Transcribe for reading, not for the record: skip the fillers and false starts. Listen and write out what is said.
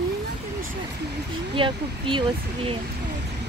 Не надо мешок. Я купила себе.